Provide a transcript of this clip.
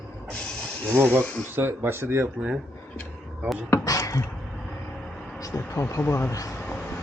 Ama bak usta başladı yapmaya. İşte pompa bu abi.